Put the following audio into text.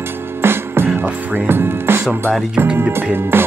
A friend, somebody you can depend on.